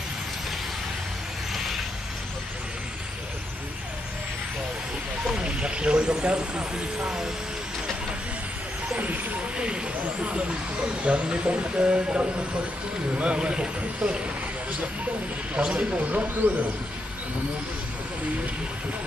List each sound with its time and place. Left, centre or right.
5.2 s speech: centre
8.9 s speech: right
10.9 s speech: right
15.5 s speech: right